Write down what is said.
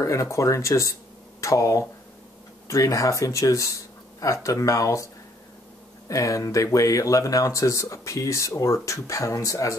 1 1/4 inches tall, 3.5 inches at the mouth, and they weigh 11 ounces a piece or 2 pounds as